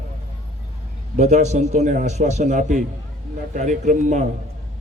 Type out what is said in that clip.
બધા સંતોને આશ્વાસન આપી કાર્યક્રમમાં.